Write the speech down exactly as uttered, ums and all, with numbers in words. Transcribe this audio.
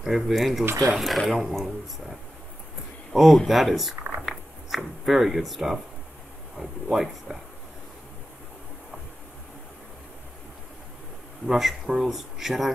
I have the Angel's Death, but I don't want to lose that. Oh, that is some very good stuff. I like that. Rush Pearls, Jedi.